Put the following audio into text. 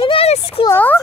You go to school?